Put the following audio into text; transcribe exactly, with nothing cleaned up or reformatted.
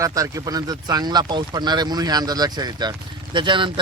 तारखेपर्यंत चांगला पाऊस पडणार आहे, म्हणून हे अंदाज लक्षात घ्यायचा. त्याच्यानंतर.